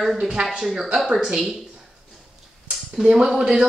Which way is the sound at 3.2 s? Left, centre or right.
Centre.